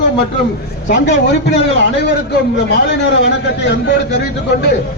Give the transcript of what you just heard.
மற்றும் சங்க உறுப்பினர்கள் அனைவருக்கும் இந்த மாலை நேர வணக்கத்தை அன்போடு தெரிவித்துக் கொண்டு.